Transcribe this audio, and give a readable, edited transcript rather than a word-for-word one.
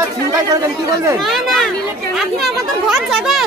ছিনতাই করেছেন, কি বলবেন? না না, আপনি আমাদের ঘর যাবেন।